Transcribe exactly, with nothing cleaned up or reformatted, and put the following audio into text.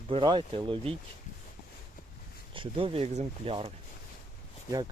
Збирайте, ловіть. Чудові екземпляри. Як